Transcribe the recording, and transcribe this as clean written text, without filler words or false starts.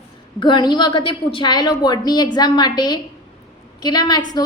ઘણી વખતે પૂછાયેલો બોર્ડની એક્ઝામ માટે. કેટલા માર્ક્સનો?